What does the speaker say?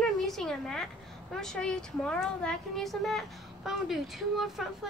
I'm using a mat. I'm going to show you tomorrow that I can use a mat. But I'm going to do two more front flips.